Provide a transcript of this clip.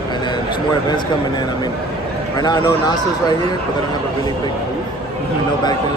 And then some more events coming in. I mean, right now I know NASA's right here, but they don't have a really big booth. I know back then.